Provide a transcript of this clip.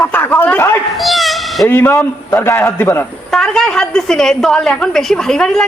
কথা কও। এই! এই ইমাম তার গায়ে হাত দিবে না। তার গায়ে হাত দিছি নে, দল এখন বেশি ভারী ভারী লাগে।